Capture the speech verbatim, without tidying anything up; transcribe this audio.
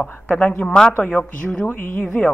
kadangi mato, jog žiūriu į jį vėl.